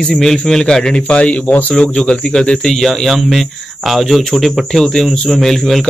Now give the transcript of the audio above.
किसी male female का identify, बहुत से लोग जो गलती कर देते हैं यंग में, जो छोटे पट्टे होते हैं उसमें मेल फीमेल का।